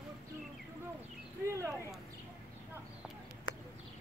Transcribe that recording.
Three little ones.